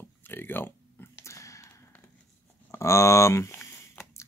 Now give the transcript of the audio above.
There you go.